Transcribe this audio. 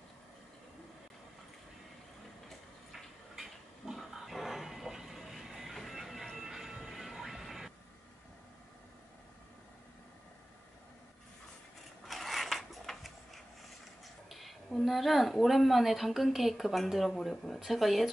오늘은 오랜만에 당근 케이크 만들어 보려고요. 제가 예전에